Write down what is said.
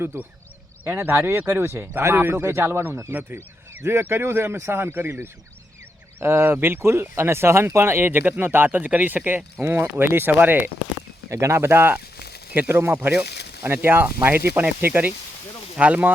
હતું. એણે ધાર્યું એ કર્યું છે, આમાં આપણું કંઈ ચાલવાનું નથી. નથી. જે કર્યું છે અમે સહન કરી લઈશું. બિલકુલ, અને સહન પણ એ જગતનો તાત જ કરી શકે. હું વહેલી સવારે ઘણા બધા ખેતરોમાં ફર્યો અને ત્યાં માહિતી પણ એકઠી કરી. હાલમાં.